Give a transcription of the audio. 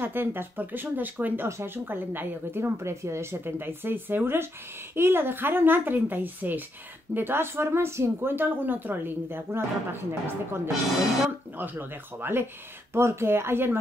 Atentas, porque es un descuento, o sea, es un calendario que tiene un precio de 76 euros y lo dejaron a 36. De todas formas, si encuentro algún otro link de alguna otra página que esté con descuento, os lo dejo, ¿vale? Porque hayan más.